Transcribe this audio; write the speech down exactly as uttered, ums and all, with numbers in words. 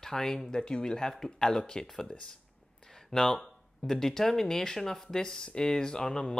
time that you will have to allocate for this. Now, the determination of this is on a